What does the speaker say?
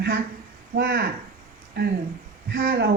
นะคะว่า ถ้าเรา